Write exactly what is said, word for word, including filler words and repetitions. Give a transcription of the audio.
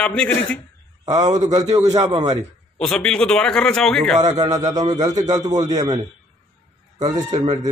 आपने करी थी? हाँ, वो तो गलती हो गई साहब हमारी। उस अपील को दोबारा करना चाहोगे क्या? दोबारा करना चाहता हूँ मैं, गलत गलत बोल दिया मैंने, गलत स्टेटमेंट।